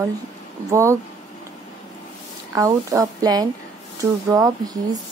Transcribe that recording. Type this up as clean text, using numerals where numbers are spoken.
worked out a plan to rob his